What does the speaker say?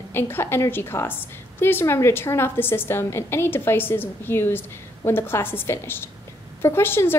And cut energy costs, please remember to turn off the system and any devices used when the class is finished. For questions or